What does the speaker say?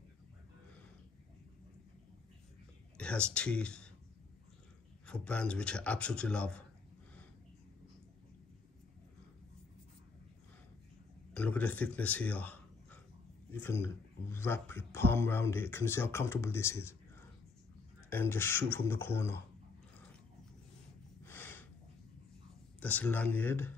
It has teeth for bands, which I absolutely love. And look at the thickness here. You can wrap your palm around it. Can you see how comfortable this is? And just shoot from the corner. That's a lanyard.